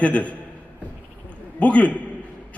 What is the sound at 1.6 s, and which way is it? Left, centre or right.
Speech, left.